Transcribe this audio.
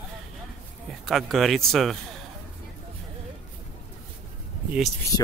Как говорится, есть все.